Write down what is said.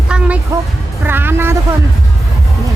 ตั้งไม่ครบร้านนะทุกคน